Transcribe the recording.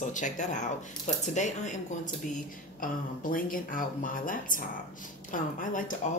So check that out. But today I am going to be blinging out my laptop. I like to